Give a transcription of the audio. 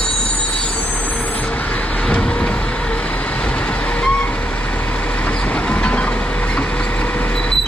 (no speech)